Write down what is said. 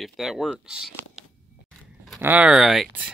If that works. All right.